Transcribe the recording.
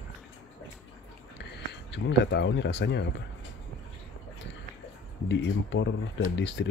Cuman nggak tahu nih rasanya apa. Diimpor dan distribusi.